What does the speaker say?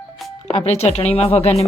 આપણે ચટણીમાં વઘારને.